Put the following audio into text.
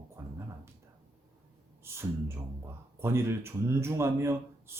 권면합니다. 순종과 권위를 존중하며.